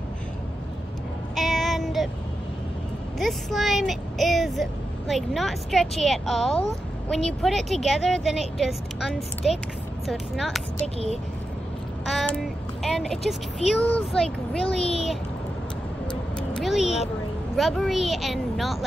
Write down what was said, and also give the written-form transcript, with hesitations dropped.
And this slime is like not stretchy at all. When you put it together, then it just unsticks, so it's not sticky. And it just feels like really, really rubbery and not